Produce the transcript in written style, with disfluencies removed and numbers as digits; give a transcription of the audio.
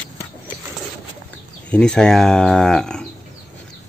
Ini saya.